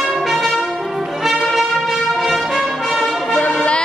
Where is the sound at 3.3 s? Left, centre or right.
Left.